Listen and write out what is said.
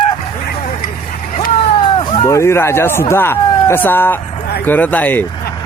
बळीराजा सुद्धा कसा करत आहे.